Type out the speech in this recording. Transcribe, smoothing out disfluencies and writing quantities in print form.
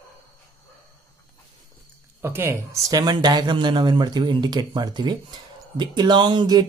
Okay, stamen ಡಯಾಗ್ರಾಮ್ನ ನಾವೇನು ಮಾಡ್ತೀವಿ? Indicate ಮಾಡ್ತೀವಿ. The elongate.